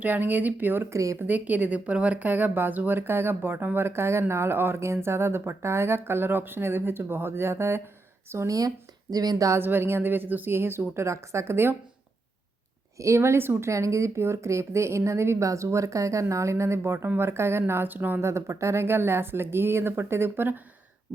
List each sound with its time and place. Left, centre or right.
0.0 s speech: right
0.9 s speech: right
1.3 s speech: right
8.4 s speech: right
9.6 s speech: right
13.0 s speech: right
18.2 s speech: right